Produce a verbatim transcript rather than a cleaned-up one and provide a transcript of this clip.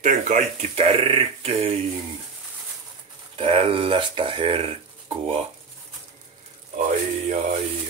Sitten kaikki tärkein. Tällaista herkkua. Ai ai.